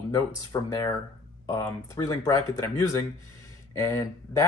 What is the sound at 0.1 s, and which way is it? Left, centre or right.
Speech, centre.